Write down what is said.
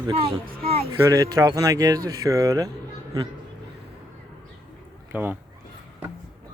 Be kızım. Hayır, hayır. Şöyle etrafına gezdir şöyle. Hı. Tamam.